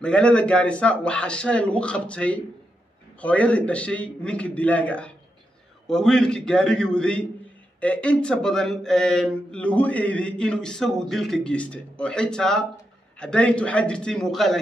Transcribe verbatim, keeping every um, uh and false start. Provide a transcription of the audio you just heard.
Magaalada Gaarisa waxaa shalay lagu qabtay hooyadii dhashay ninka dilaaga ah. Waa wiilkii gaarigii waday ee inta badan lagu eeday inuu isagu dilka geystay, oo xitaa hadayt waxaa jirtay muuqaal.